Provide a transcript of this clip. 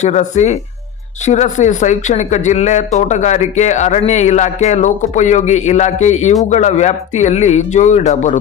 ಶಿರಸಿ, ಶಿರಸಿ ಶೈಕ್ಷಣಿಕ ಜಿಲ್ಲೆ, ತೋಟಗಾರಿಕೆ, ಅರಣ್ಯ ಇಲಾಖೆ, ಲೋಕೋಪಯೋಗಿ ಇಲಾಖೆ ಇವುಗಳ ವ್ಯಾಪ್ತಿಯಲ್ಲಿ ಜೋಯಿಡಾ ಬರುತ್ತದೆ.